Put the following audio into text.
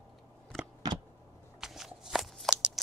(no speech)